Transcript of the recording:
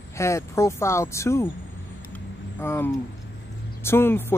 Had profile 2 tuned for